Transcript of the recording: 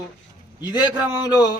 ఇదే క్రమంలో.